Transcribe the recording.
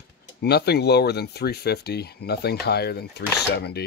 Nothing lower than 350, nothing higher than 370.